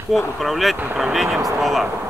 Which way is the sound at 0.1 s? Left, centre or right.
Centre.